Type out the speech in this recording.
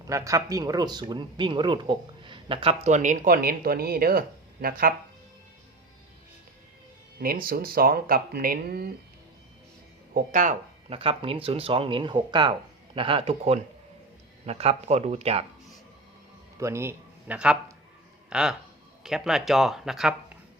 นะครับ วิ่งรูด0วิ่งรูด6นะครับ ตัวเน้นก็เน้นตัวนี้เด้อนะครับ เน้น 02 กับเน้น 69 นะครับ เน้น 02 เน้น 69 นะฮะทุกคนนะครับ ก็ดูจากตัวนี้นะครับแคปหน้าจอนะครับ